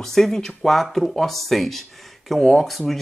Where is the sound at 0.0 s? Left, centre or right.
Centre.